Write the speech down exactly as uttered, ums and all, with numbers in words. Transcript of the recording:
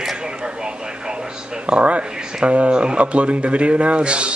Alright, uh, I'm uploading the video now. It's